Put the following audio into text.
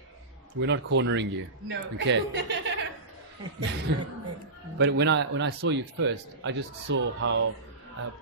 We're not cornering you. No. Okay. But when I saw you first, I just saw how